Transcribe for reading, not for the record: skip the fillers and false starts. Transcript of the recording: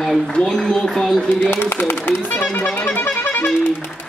One more final to go, so please stand by. The